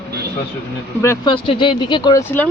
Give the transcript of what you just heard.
ব্রেকফাস্টে যে এদিকে করেছিলাম।